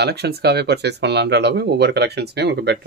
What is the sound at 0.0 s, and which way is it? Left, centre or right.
Speech, right.